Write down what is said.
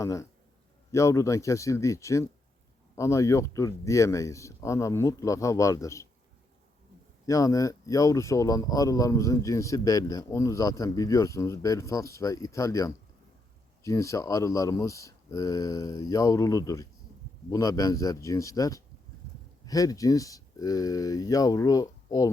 Yani yavrudan kesildiği için ana yoktur diyemeyiz. Ana mutlaka vardır. Yani yavrusu olan arılarımızın cinsi belli. Onu zaten biliyorsunuz. Belfast ve İtalyan cinsi arılarımız yavruludur. Buna benzer cinsler. Her cins yavru olmaz.